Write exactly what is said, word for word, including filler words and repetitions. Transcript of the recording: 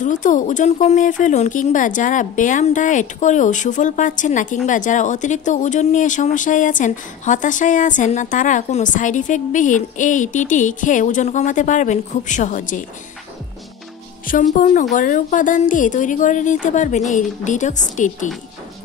দ্রুত ওজন কমিয়ে ফেলুন, কিংবা যারা ব্যায়াম ডায়েট করেও সুফল পাচ্ছেন না, কিংবা যারা অতিরিক্ত ওজন নিয়ে সমস্যায় আছেন, হতাশায় আছেন, তারা কোনো সাইড ইফেক্টবিহীন এই টিটি খেয়ে ওজন কমাতে পারবেন খুব সহজে। সম্পূর্ণ ঘরের উপাদান দিয়ে তৈরি করে নিতে পারবেন এই ডিটক্স টিটি।